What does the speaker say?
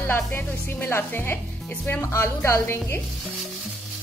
लाते हैं तो इसी में लाते हैं। इसमें हम आलू डाल देंगे।